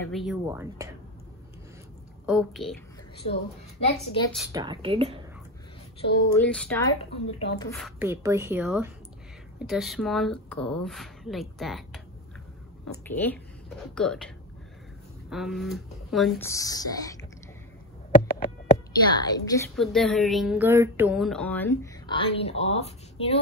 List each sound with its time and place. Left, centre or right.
0.0 s speech: centre
2.2 s speech: centre
3.8 s speech: centre
4.5 s a woman's voice: centre
6.3 s speech: centre
7.7 s a woman's voice: centre
18.3 s a sound: centre
19.7 s speech: centre